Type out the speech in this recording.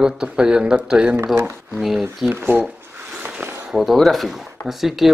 Esto es para andar trayendo mi equipo fotográfico. Así que